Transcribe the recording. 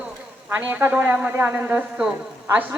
आणि एका डोळ्यामध्ये आनंद असतो. अश्रू.